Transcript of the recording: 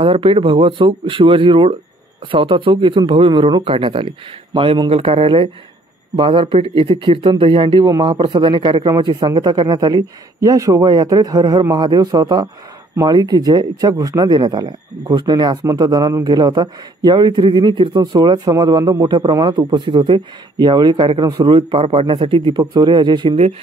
बाजारपेठ, भगवा चौक, शिवाजी रोड, सावता चौक येथून भव्य मिरवणूक काढण्यात आली. माळी मंगल कार्यालय, बाजारपेठ येथे कीर्तन, दहीहंडी व महाप्रसादाने कार्यक्रमाची सांगता करण्यात आली. या शोभायात्रेत हर हर महादेव, सावता माळी की जयच्या घोषणा देण्यात आल्या. घोषणेने आसमंत दणाणून गेला होता. यावेळी त्रिदिनी कीर्तन सोहळ्यात समाजबांधव मोठ्या प्रमाणात उपस्थित होते. यावेळी कार्यक्रम सुरळीत पार पाडण्यासाठी दीपक चौरे, अजय शिंदे.